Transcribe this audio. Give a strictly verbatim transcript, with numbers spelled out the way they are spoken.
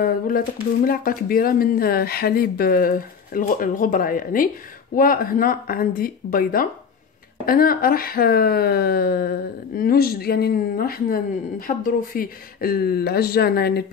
ولا تقدروا ملعقة كبيرة من حليب الغبرة يعني. وهنا عندي بيضة. أنا راح نوجد يعني راح نحضره في العجانه يعني.